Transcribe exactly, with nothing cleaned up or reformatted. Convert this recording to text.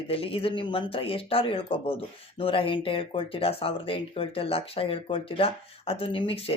ಇದು ನಿಮ್ಮ ಮಂತ್ರ ಎಷ್ಟಾದ್ರು ಹೇಳ್ಕೊಬೋದು. ನೂರ ಎಂಟು ಹೇಳ್ಕೊಳ್ತೀರಾ, ಸಾವಿರದ ಎಂಟು ಹೇಳ್ತೀರಾ, ಲಕ್ಷ ಹೇಳ್ಕೊಳ್ತೀರಾ, ಅದು ನಿಮಗೆ ಸೇರಿ.